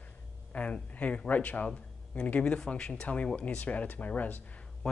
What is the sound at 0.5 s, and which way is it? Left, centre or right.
Speech, left.